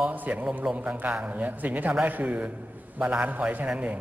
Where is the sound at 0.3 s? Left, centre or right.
Right.